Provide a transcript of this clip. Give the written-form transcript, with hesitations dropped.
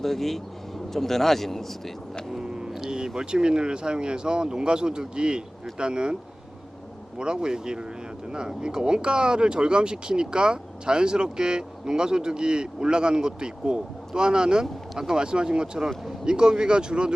소득이 좀 더 나아지는 수도 있다. 이 멀칭 비닐을 사용해서 농가 소득이 일단은 뭐라고 얘기를 해야 되나? 그러니까 원가를 절감시키니까 자연스럽게 농가 소득이 올라가는 것도 있고, 또 하나는 아까 말씀하신 것처럼 인건비가 줄어들고.